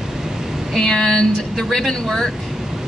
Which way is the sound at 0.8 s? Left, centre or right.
Left.